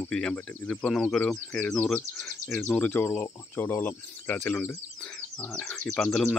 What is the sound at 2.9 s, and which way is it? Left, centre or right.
Speech, left.